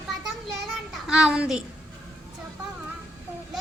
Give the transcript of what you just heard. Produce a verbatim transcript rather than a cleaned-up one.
పతంగ్ లేదంట. ఆ, ఉంది. చెప్పవా?